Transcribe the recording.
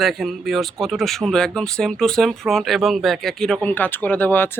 দেখেন ভিউয়ার্স, কতটা সুন্দর, একদম same to same front এবং ব্যাক একই রকম কাজ করে দেওয়া আছে।